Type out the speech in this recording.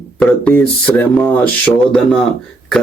ప్రతి శ్రమ, శోధన,